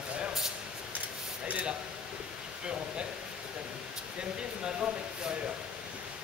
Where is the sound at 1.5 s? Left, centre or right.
Right.